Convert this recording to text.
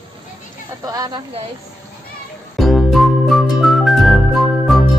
Satu arah guys.